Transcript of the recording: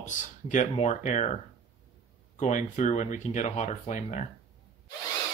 Get more air going through and we can get a hotter flame there.